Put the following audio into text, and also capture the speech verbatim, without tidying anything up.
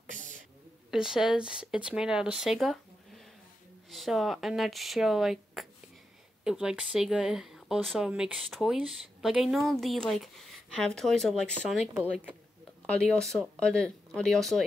It says it's made out of Sega. So I'm not sure like if like Sega also makes toys. Like I know they like have toys of like Sonic, but like are they also are they, are they also